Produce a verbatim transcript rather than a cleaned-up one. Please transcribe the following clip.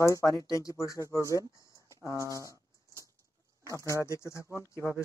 পানির ট্যাঙ্কি পরিষ্কার করবেন, আপনারা দেখতে থাকুন কিভাবে।